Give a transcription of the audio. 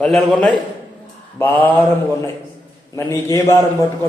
కళ్ళు ఎలాగున్నాయి? భారంగా ఉన్నాయి. మరి నీకే భారం పట్టుకో?